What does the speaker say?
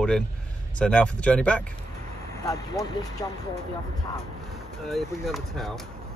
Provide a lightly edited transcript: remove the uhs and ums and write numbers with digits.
In. So now for the journey back. Dad, do you want this jumper or the other towel? You bring the other towel.